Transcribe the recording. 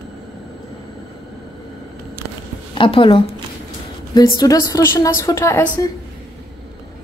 Apollo, willst du das frische Nassfutter essen?